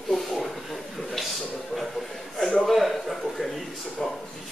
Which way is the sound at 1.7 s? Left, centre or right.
Centre.